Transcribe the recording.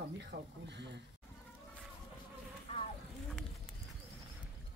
Михалков.